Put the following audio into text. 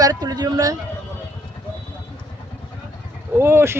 গাড়িত তুলি দিয়ুম না? ও।